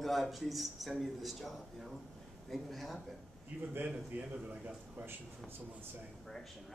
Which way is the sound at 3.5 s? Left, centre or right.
Centre.